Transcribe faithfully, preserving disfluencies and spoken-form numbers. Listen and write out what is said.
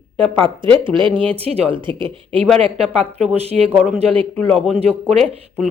একটা পাত্রে তুলে নিয়েছি জল থেকে। এইবার একটা পাত্র বসিয়ে গরম জলে একটু লবণ যোগ করে।